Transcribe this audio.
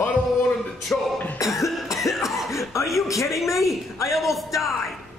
I don't want him to choke. Are you kidding me? I almost died.